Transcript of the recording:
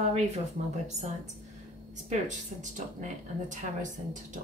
Either of my websites, spiritualcentre.net and thetarotcentre.